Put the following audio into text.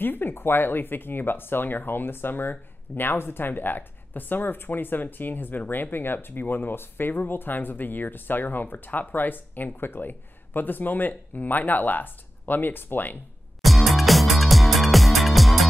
If you've been quietly thinking about selling your home this summer, now's the time to act. The summer of 2017 has been ramping up to be one of the most favorable times of the year to sell your home for top price and quickly. But this moment might not last. Let me explain.